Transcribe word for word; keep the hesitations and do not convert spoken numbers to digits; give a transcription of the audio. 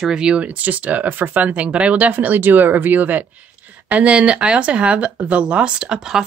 To review. It's just a, a for fun thing, but I will definitely do a review of it. And then I also have The Lost Apothecary.